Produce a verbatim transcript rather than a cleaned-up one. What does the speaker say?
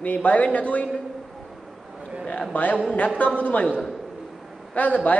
මේ බය වෙන්නේ නැතුව ඉන්න. බය වුණ නැත්නම් පුදුමයි උතන. හරිද? බය.